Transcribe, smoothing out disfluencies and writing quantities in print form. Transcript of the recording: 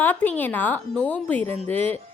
பார்த்தீங்கன்னா நோன்பு இருந்து